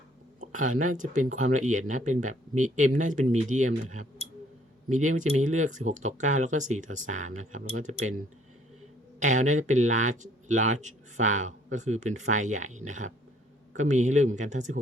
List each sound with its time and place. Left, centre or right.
0.3 s a sound: right
0.9 s speech: right
4.9 s speech: right
9.2 s speech: right